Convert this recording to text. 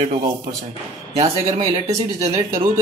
होगा ऊपर से। यहाँ से अगर मैं इलेक्ट्रिसिटी जनरेट करूँ तो।